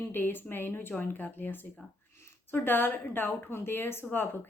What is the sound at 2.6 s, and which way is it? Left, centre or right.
Speech, left.